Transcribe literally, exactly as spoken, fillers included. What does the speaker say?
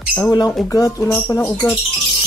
Ay, walang ugat. Wala palang ugat.